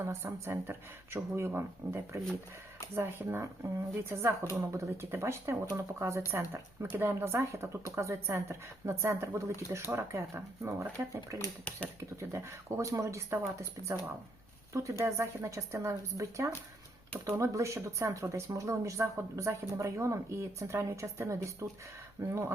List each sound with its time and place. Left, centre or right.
0.0 s speech: right